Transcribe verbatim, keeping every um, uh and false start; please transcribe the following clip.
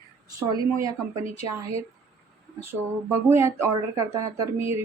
सॉलिमो या कंपनीचे आहेत. सो बघूयात ऑर्डर करताना तर मी.